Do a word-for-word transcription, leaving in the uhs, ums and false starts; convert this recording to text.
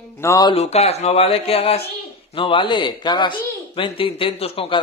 No, Lucas, no vale que hagas... No vale que hagas veinte intentos con cada...